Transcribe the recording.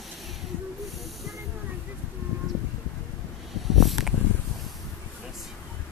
Merci.